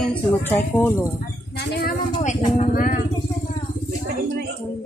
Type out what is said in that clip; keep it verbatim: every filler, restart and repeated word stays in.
Mga charcoal. Nani mama mo, wait lang mama.